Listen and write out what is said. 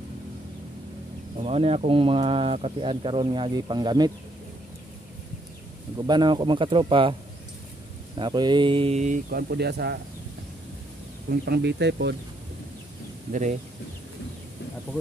So, mao ni akong mga katian karon nga gipanggamit. Guban na ako mga katropa. Na ako'y kuan po diha sa kung pangbitay pod dire. Ako.